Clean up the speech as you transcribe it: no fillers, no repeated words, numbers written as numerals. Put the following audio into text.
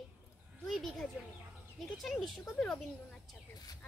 2 বিঘা জমি, লিখেছেন বিশ্বকবি রবীন্দ্রনাথ ঠাকুর।